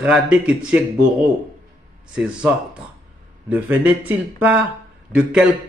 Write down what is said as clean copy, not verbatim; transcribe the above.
Gradé que Tiegboro, ses ordres ne venaient-ils pas de quelque